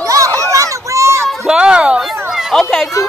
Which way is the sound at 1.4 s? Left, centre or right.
Centre.